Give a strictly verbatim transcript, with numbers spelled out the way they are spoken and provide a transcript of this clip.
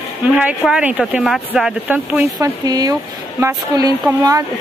Um real e quarenta, tematizada, tanto pro infantil, masculino como, a,